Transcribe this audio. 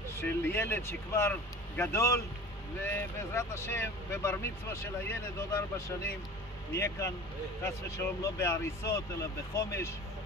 של ילד שכבר גדול, ובעזרת השם בבר מצווה של הילד עוד 4 שנים נהיה כאן חס ושלום לא בהריסות אלא בחומש.